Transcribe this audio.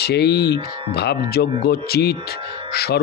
সেই ভাবযোগ্য চিৎ।